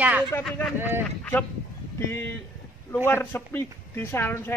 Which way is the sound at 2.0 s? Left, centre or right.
Left.